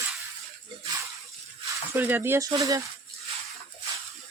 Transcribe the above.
সরে যা, দিয়ে সরে যা।